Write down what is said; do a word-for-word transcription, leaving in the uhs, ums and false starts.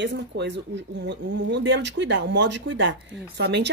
Mesma coisa, o, o, o modelo de cuidar, o modo de cuidar. Isso. Somente.